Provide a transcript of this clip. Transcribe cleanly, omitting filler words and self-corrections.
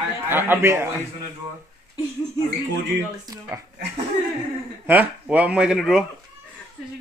I mean, what he's gonna draw. I record you. Huh? What am I gonna draw?